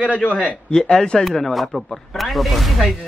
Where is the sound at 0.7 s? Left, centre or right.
Centre.